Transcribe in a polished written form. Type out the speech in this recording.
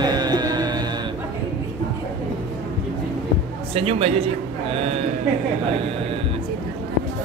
Senyum aja sih.